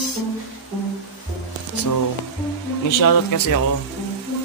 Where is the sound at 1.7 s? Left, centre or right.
Left.